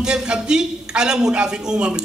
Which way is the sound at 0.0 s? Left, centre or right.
Centre.